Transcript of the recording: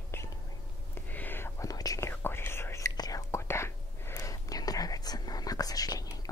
Он очень легко рисует стрелку, да? Мне нравится, но она, к сожалению,